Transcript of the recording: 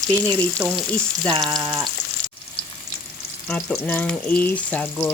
Piniritong isda. Ato nang isagol.